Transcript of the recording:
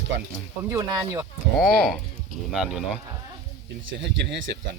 ก่อน ผมอยู่นานอยู่ อ๋ออยู่นานอยู่เนาะ กินเสร็จให้กินให้เสร็จก่อน